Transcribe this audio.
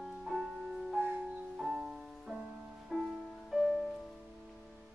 (no speech)